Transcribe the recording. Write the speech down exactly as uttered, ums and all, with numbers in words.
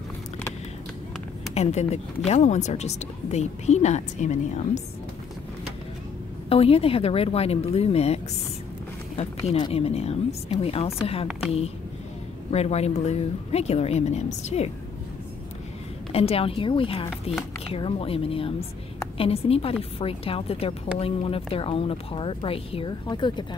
And then the yellow ones are just the peanut M and M's. Oh, and here they have the red, white, and blue mix of peanut M and M's. And we also have the red, white, and blue regular M and M's too. And down here we have the caramel M and M's. And is anybody freaked out that they're pulling one of their own apart right here? Like, look at that.